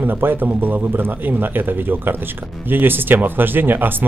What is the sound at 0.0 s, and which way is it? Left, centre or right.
Speech, right.